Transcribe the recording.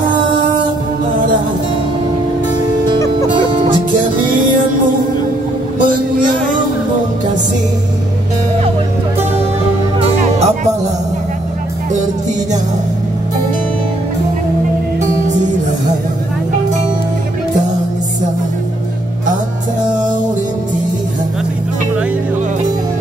Ada jika niatmu menyambung kasih, apalah artinya tirai tangisan atau rintihan.